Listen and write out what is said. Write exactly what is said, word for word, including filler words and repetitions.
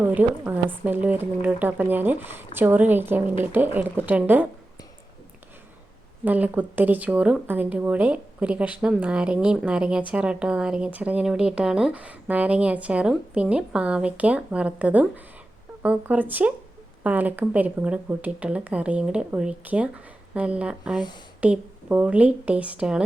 ഒരു സ്മെല്ല് വരുന്നുണ്ട് കേട്ടോ. അപ്പം ഞാൻ ചോറ് കഴിക്കാൻ വേണ്ടിയിട്ട് എടുത്തിട്ടുണ്ട്. നല്ല കുത്തരി ചോറും അതിന്റെ കൂടെ ഒരു കഷ്ണം നാരങ്ങയും, നാരങ്ങ അച്ചാർ കേട്ടോ, നാരങ്ങ അച്ചാർ ഞാനിവിടെ ഇട്ടാണ്. നാരങ്ങ അച്ചാറും പിന്നെ പാവയ്ക്ക വറുത്തതും കുറച്ച് പാലക്കും പരിപ്പും കൂടെ കൂട്ടിയിട്ടുള്ള കറിയും കൂടെ ഒഴിക്കുക. നല്ല അടിപൊളി ടേസ്റ്റാണ്.